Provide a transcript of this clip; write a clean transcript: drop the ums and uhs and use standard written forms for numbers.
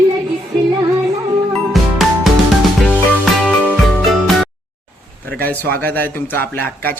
तर काही स्वागत आहे तुमचं आपल्या हक्काच्या.